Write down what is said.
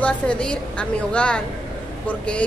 Acceder a mi hogar porque